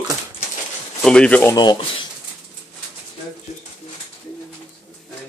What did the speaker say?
Believe it or not.